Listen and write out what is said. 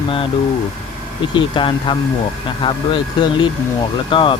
มาดูวิธีการทำหมวกนะครับ ด้วยเครื่องรีดหมวกแล้วก็